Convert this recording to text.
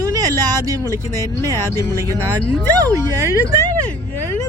അല്ല ആദ്യം വിളിക്കുന്നത്, എന്നെ ആദ്യം വിളിക്കുന്നത്. അഞ്ചോ എഴുന്നേര്.